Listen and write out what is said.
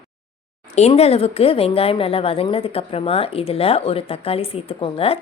இந்த அளவுக்கு வெங்காயம் நல்லா வதங்கினதுக்கப்புறமா இதில் ஒரு தக்காளி சேர்த்துக்கோங்க.